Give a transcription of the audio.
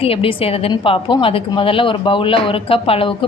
எப்படி செய்கிறதுன்னு பார்ப்போம். அதுக்கு முதல்ல ஒரு பவுலில் 1 கப் அளவுக்கு.